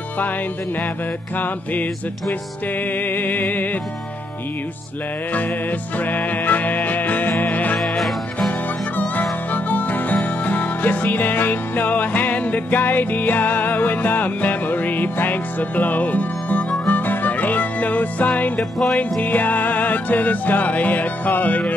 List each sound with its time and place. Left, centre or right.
1.4 s music: left
3.1 s music: left
5.9 s music: left
18.6 s music: centre
19.2 s music: left